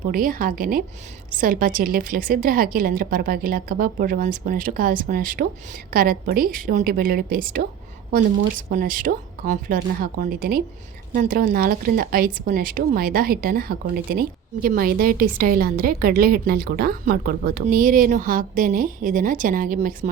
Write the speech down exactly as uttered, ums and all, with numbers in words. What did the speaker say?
ಪುಡಿ, ಹಾಗೆಯೇ ಸ್ವಲ್ಪ ಚಿಲ್ಲಿ ಫ್ಲೇಕ್ಸ್ ಇದ್ದರೆ ಹಾಕಿ, ಇಲ್ಲಾಂದರೆ ಪರವಾಗಿಲ್ಲ. ಕಬಾಬ್ ಪೌಡ್ರ್ ಒಂದು ಸ್ಪೂನಷ್ಟು, ಕಾಲು ಸ್ಪೂನಷ್ಟು ಖಾರದ ಪುಡಿ, ಶುಂಠಿ ಬೆಳ್ಳುಳ್ಳಿ ಪೇಸ್ಟು ಒಂದು ಮೂರು ಸ್ಪೂನಷ್ಟು ಕಾರ್ನ್ಫ್ಲೋರ್ನ ಹಾಕ್ಕೊಂಡಿದ್ದೀನಿ. ನಂತರ ಒಂದು ನಾಲ್ಕರಿಂದ ಐದು ಸ್ಪೂನಷ್ಟು ಮೈದಾ ಹಿಟ್ಟನ್ನು ಹಾಕ್ಕೊಂಡಿದ್ದೀನಿ. ನಿಮಗೆ ಮೈದಾ ಹಿಟ್ಟು ಇಷ್ಟ ಇಲ್ಲ ಅಂದರೆ ಕಡಲೆ ಹಿಟ್ಟಿನಲ್ಲಿ ಕೂಡ ಮಾಡ್ಕೊಳ್ಬೋದು. ನೀರೇನು ಹಾಕ್ದೇನೆ ಇದನ್ನು ಚೆನ್ನಾಗಿ ಮಿಕ್ಸ್.